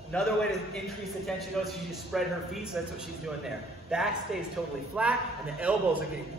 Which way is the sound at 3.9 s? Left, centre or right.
Centre.